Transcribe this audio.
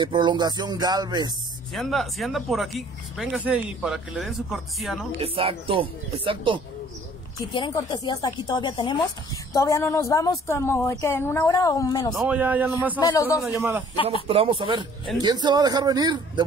Prolongación Gálvez. Si anda por aquí, véngase y para que le den su cortesía, ¿no? Exacto, exacto. Si quieren cortesía, hasta aquí todavía tenemos. Todavía no nos vamos, como que en una hora o menos. No, ya nomás estamos esperando menos dos. Una llamada. Vamos, pero vamos a ver. ¿Quién se va a dejar venir? De